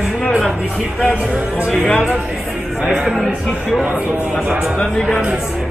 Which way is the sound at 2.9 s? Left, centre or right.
Centre.